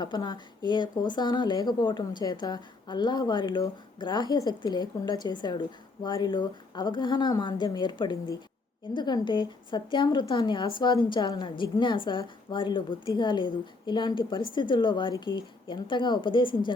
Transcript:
తపన ఏ కోశానా లేకపోవటం చేత అల్లాహ్ వారిలో గ్రాహ్యశక్తి లేకుండా చేశాడు. వారిలో అవగాహనా మాంద్యం ఏర్పడింది. ఎందుకంటే సత్యామృతాన్ని ఆస్వాదించాలన్న జిజ్ఞాస వారిలో బొత్తిగా లేదు. ఇలాంటి పరిస్థితుల్లో వారికి ఎంతగా ఉపదేశించినా.